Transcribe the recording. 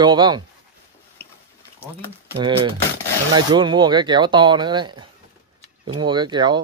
Hộp không? Có chứ. Ừ. Hôm nay chú mua cái kéo to nữa đấy. Chú mua cái kéo.